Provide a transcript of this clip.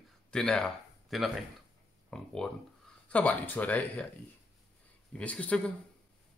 Den er ren, når man bruger den. Så bare lige tørret af her i viskestykket.